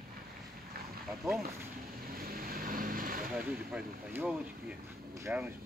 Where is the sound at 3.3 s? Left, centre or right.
Centre.